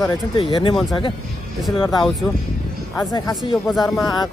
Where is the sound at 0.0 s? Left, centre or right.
Centre.